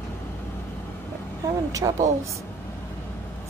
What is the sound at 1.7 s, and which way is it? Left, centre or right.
Speech, right.